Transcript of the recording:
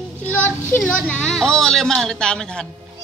ขึ้นรถ ขึ้นรถนะ โอ้ เร็วมากเลย ตามไม่ทัน